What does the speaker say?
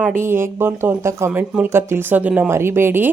ಮಾಡಿ ಹೇಗೆ ಬಂತು ಅಂತ ಕಾಮೆಂಟ್ ಮೂಲಕ ತಿಳಿಸೋದನ್ನು ಮರಿಬೇಡಿ.